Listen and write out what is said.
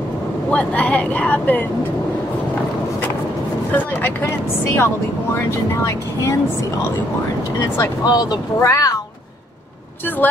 What the heck happened? Because like I couldn't see all the orange and now I can see all the orange, and it's like all the brown just left.